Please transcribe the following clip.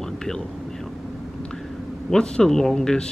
One pillow. Yeah. What's the longest